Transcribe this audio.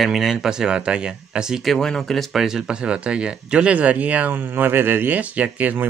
Terminar el pase de batalla. Así que bueno, ¿qué les pareció el pase de batalla? Yo les daría un 9 de 10, ya que es muy